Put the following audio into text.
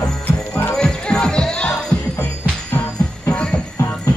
All the way through and then out.